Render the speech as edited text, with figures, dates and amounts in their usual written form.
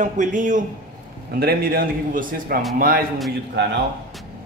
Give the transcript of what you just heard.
Tranquilinho? André Miranda aqui com vocês para mais um vídeo do canal.